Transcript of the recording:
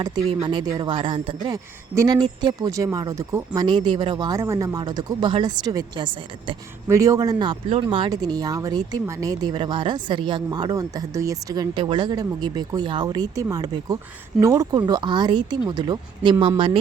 ಮಾಡ್ತೀವಿ ಮನೆ ದೇವರ ವಾರ ಅಂತಂದರೆ, ದಿನನಿತ್ಯ ಪೂಜೆ ಮಾಡೋದಕ್ಕೂ ಮನೆ ದೇವರ ವಾರವನ್ನು ಮಾಡೋದಕ್ಕೂ ಬಹಳಷ್ಟು ವ್ಯತ್ಯಾಸ ಇರುತ್ತೆ. ವಿಡಿಯೋಗಳನ್ನು ಅಪ್ಲೋಡ್ ಮಾಡಿದ್ದೀನಿ, ಯಾವ ರೀತಿ ಮನೆ ದೇವರ ವಾರ ಸರಿಯಾಗಿ ಮಾಡುವಂತಹದ್ದು, ಎಷ್ಟು ಗಂಟೆ ಒಳಗಡೆ ಮುಗಿಬೇಕು, ಯಾವ ರೀತಿ ಮಾಡಬೇಕು ನೋಡಿಕೊಂಡು ಆ ರೀತಿ ಮೊದಲು ನಿಮ್ಮ ಮನೆ.